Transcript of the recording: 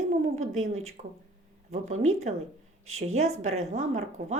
Будиночку. Ви помітили, що я зберегла маркування?